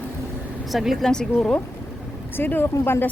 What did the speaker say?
Saglit lang siguro. Kasi doon akong banda.